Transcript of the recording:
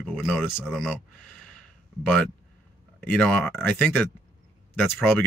People would notice. I don't know. But, you know, I think that that's probably